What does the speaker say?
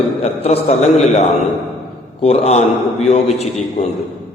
എത്ര സ്ഥലങ്ങളിലാണ് ഖുർആൻ ഉപയോഗിച്ചിരിക്കുന്നത്?